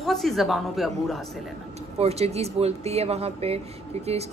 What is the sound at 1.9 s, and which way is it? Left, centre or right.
A woman's voice, right.